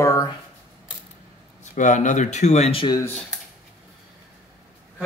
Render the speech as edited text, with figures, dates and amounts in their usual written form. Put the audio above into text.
It's about another 2 inches.